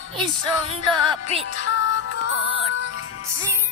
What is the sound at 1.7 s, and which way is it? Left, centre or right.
Music, left.